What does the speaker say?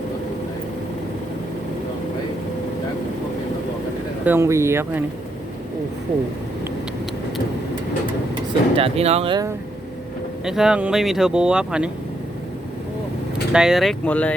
เครื่อง V ครับคันนี้ โอ้โห สุดจัดพี่น้องเอ้ย ไอ้เครื่องไม่มีเทอร์โบครับคันนี้ direct หมดเลย